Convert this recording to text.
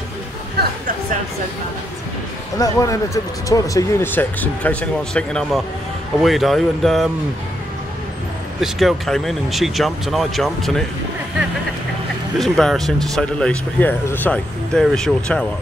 That sounds so bad. And that one, and the toilets are unisex, in case anyone's thinking I'm a weirdo. And this girl came in and she jumped and I jumped, and it was embarrassing to say the least. But yeah, as I say, there is your tower.